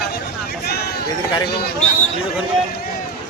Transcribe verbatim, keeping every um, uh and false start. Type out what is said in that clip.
काहीतरी कार्यक्रम.